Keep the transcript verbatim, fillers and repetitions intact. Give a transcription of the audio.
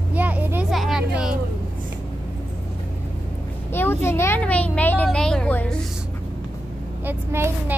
Yeah, it is an anime. It was an anime made in English. It's made in